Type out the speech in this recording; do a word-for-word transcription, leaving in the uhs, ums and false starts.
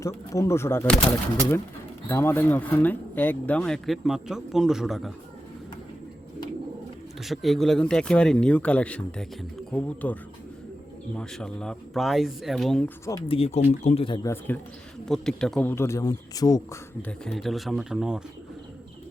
তো পনেরোশো টাকা হলে কালেকশন করবেন, দামাদামি অপশন নাই, একদম এক রেট মাত্র পনেরোশো টাকা। দর্শক, এগুলো কিন্তু একেবারে নিউ কালেকশন। দেখেন কবুতর, মাশাল্লাহ, প্রাইস এবং সব দিকে কম কমতে থাকবে আজকে প্রত্যেকটা কবুতর। যেমন চোখ দেখেন, এটা হলো সামনে একটা নর।